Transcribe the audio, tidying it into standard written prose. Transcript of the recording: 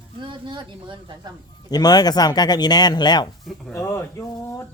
เงือดเงือดอีเมินใส่ซ้ำ อีเมยก็ซ้ำกันกับอีแนนหั้นแล้ว เออโยด